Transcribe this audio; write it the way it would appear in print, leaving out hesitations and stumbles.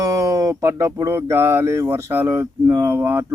పడ్డప్పుడు గాలి వర్షాలు వాటిలో.